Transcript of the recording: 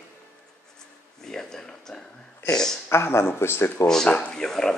Via della Amano queste cose. Sabbio.